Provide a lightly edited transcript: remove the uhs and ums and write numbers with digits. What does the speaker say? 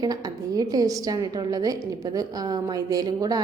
അതേ ടേസ്റ്റാണ് കേട്ടോ ഉള്ളത്. ഇനിയിപ്പോൾ ഇത് മൈദയിലും കൂടെ.